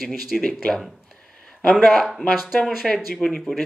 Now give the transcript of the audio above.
জিনিসটি দেখলাম। আমরা মাস্টারমশাইয়ের জীবনী পড়ে।